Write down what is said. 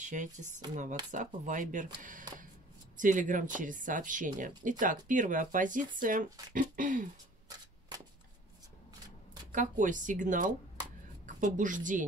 Обращайтесь на WhatsApp, Viber, Telegram через сообщение. Итак, первая позиция. Какой сигнал к побуждению?